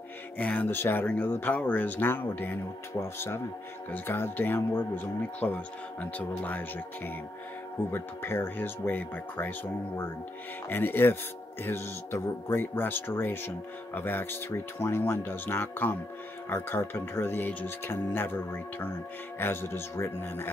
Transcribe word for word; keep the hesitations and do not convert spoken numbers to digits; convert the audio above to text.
And the shattering of the power is now, Daniel twelve seven, because God's damn word was only closed until Elijah came, who would prepare his way by Christ's own word. And if his the great restoration of Acts three twenty-one does not come, our carpenter of the ages can never return, as it is written in